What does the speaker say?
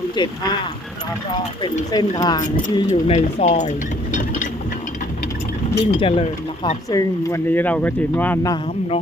75แล้วก็เป็นเส้นทางที่อยู่ในซอย ยิ่งเจริญนะครับ ซึ่งวันนี้เราก็เห็นว่าน้ำเนาะ